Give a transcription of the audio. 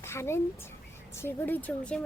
다른 지구를 중심으로.